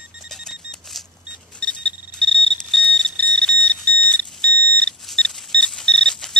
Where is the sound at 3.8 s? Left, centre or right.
Left.